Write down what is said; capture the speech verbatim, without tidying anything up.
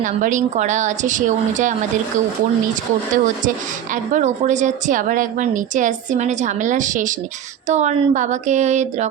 Numbering করা আছে, সে অনুযায়ী আমাদেরকে উপর নিচ করতে হচ্ছে। একবার ওপরে যাচ্ছি, আবার একবার নিচে আসছি, মানে ঝামেলার শেষ নেই। তো বাবাকে।